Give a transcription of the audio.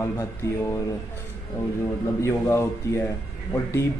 कपालभाति और जो मतलब योगा होती है और डीप।